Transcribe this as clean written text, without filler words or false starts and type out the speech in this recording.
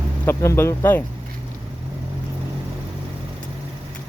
Sarap ng balutay.